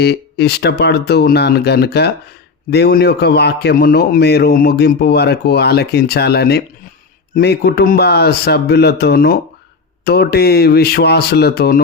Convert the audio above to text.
ఇష్టపడుతూ ఉన్నాను కనుక దేవుని యొక్క వాక్యమును మీరు ముగింపు వరకు ఆలకించాలని, మీ కుటుంబ సభ్యులతోనూ తోటి విశ్వాసులతోనూ.